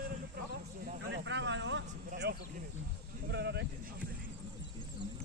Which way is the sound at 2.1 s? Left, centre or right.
Right.